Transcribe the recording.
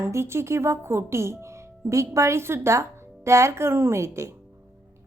चांदीची किंवा खोटी भीकबाळीसुद्धा तयार करून मिळते.